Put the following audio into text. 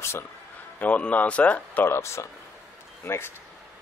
Option. ఏమవుతుంది answer? Third option. Next.